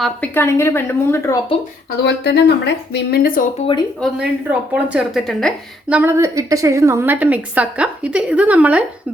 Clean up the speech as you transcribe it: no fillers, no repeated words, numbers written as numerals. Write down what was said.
ഹാർപ്പിക്കാണെങ്കിൽ 2-3 ഡ്രോപ്പും അതുപോലെ തന്നെ നമ്മുടെ വിമ്മിന്റെ സോപ്പ് പൊടി 1-2 ഡ്രോപ്പോളം ചേർത്തിട്ടുണ്ട്. നമ്മളത് ഇട്ട ശേഷം നന്നായിട്ട് മിക്സ് ആക്കുക. ഇത് നമ്മൾ